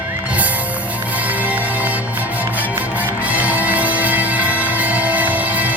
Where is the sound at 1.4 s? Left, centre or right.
Right.